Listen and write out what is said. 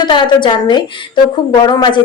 তারা তো জানবে। তো খুব গরম আছে।